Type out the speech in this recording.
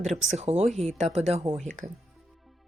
Психології та педагогіки.